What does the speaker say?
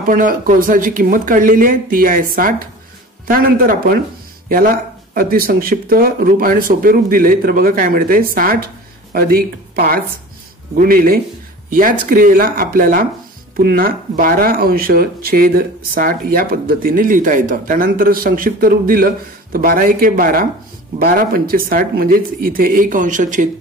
आपण कंसाची किंमत काढलेली आहे, ती आहे 60. त्यानंतर आपण याला अतिसंक्षिप्त रूप आणि सोपे रूप दिले तर बघा काय मिळते, 60 अधिक 5 गुणिले याच क्रियेला आपल्याला पुन्हा 12 अंश छेद 60 या पद्धतीने लिहिता येतं. त्यानंतर संक्षिप्त रूप दिलं तर 12 एके 12, 12 पंचे 60, म्हणजेच इथे 1 अंश छेद.